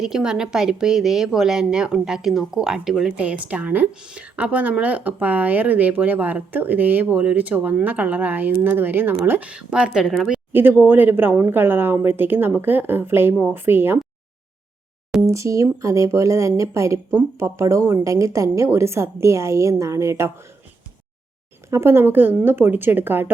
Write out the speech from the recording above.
ശരിക്കും പറഞ്ഞാൽ പരിപ്പ് ഇതേപോലെ തന്നെ ഉണ്ടാക്കി നോക്കൂ, അടിപൊളി ടേസ്റ്റാണ്. അപ്പോൾ നമ്മൾ പയർ ഇതേപോലെ വറുത്ത് ഇതേപോലെ ഒരു ചുവന്ന കളറായുന്നത് വരെ നമ്മൾ വറുത്തെടുക്കണം. അപ്പോൾ ഇതുപോലൊരു ബ്രൗൺ കളറാകുമ്പോഴത്തേക്കും നമുക്ക് ഫ്ലെയിം ഓഫ് ചെയ്യാം. ഇഞ്ചിയും അതേപോലെ തന്നെ പരിപ്പും പപ്പടവും ഉണ്ടെങ്കിൽ തന്നെ ഒരു സദ്യയായി എന്നാണ് കേട്ടോ. അപ്പോൾ നമുക്കിതൊന്ന് പൊടിച്ചെടുക്കാം കേട്ടോ.